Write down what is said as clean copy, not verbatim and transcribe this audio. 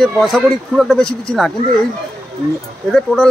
পয়সা কড়ি খুব একটা বেশি দিচ্ছি না, কিন্তু এদের টোটাল।